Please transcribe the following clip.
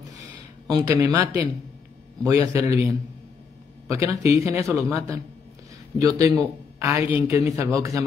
Aunque me maten, voy a hacer el bien. ¿Por qué no? Si dicen eso, los matan. Yo tengo a alguien que es mi salvador, que se llama